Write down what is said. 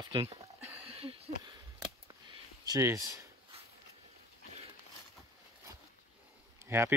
Often. Jeez. Happy?